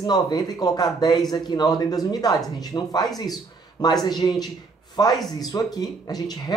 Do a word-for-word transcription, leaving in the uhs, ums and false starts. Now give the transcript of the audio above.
e noventa e colocar dez aqui na ordem das unidades. A gente não faz isso, mas a gente faz isso aqui, a gente